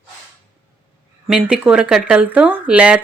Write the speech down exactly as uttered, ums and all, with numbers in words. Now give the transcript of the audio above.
మెంతి కూర కట్టలతో లేత.